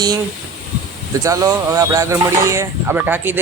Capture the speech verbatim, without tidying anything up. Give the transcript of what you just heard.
તો ચાલો, હવે આપણે આગળ મળીએ. આપણે ઢાંકી.